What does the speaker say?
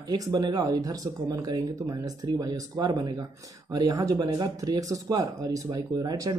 X बनेगा और इधर से कॉमन करेंगे तो -3y square बनेगा और यहाँ जो बनेगा 3x square और इस वाई को राइट साइड।